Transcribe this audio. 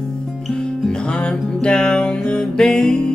And hunt down the